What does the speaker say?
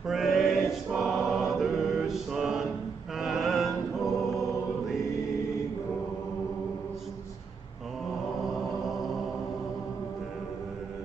Praise Father, Son, and Holy Ghost. Amen.